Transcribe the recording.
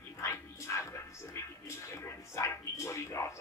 Behind me, and that is a wicked people can go beside me. What it does.